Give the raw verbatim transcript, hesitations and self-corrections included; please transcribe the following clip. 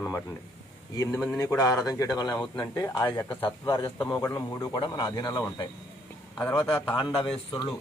అనమాట అండి. ఈ ఎనిమిది మందిని కూడా ఆరాధన చేయడం వల్ల ఏమవుతుందంటే ఆ యొక్క సత్వ రజస్తమో గుణాలు మూడు కూడా మన అధీనంలో ఉంటాయి. ఆ తర్వాత తాండవేశ్వరులు.